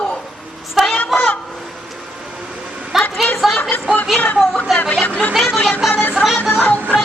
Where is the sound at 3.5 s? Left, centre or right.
Left.